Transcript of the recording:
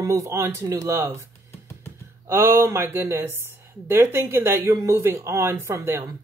Move on to new love. Oh my goodness. They're thinking that you're moving on from them.